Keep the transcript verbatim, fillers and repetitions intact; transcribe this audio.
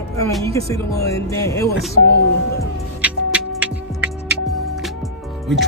I mean, you can see the little indent. It was swollen. We